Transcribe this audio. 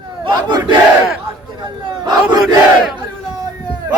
Bapputty.